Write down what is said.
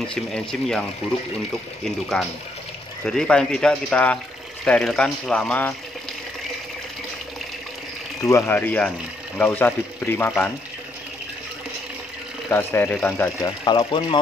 Enzim-enzim yang buruk untuk indukan. Jadi paling tidak kita sterilkan selama 2 harian, nggak usah diberi makan, kita sterilkan saja. Kalaupun mau